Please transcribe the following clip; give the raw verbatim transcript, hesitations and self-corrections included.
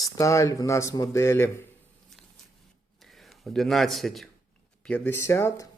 Сталь в нас моделі одинадцять п'ятдесят.